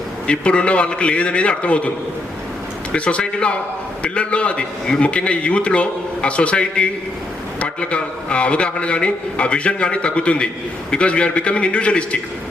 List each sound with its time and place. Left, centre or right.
0.3 s a man's voice: left
2.9 s a man's voice: left